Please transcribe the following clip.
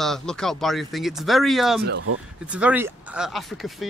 lookout barrier thing. It's very It's a little hut. It's a very Africa feel.